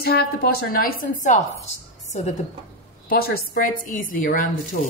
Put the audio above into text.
To have the butter nice and soft so that the butter spreads easily around the toast.